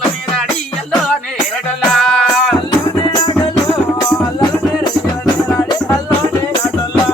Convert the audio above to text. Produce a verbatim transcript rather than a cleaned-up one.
నేరాడి yellow నేరడల్లా. అల్లో నేరాడలో, అల్లల నేరడియల నేరాడి అల్లో నేరాడల్లో.